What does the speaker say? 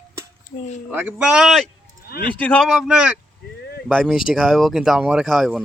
রাকিব ভাই, মিষ্টি খাবো আপনি? ভাই মিষ্টি খাওয়াবো, কিন্তু আমার খাওয়াইবো না।